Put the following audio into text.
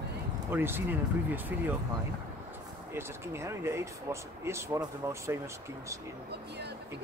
Already seen in a previous video of mine, is that King Henry VIII is one of the most famous kings in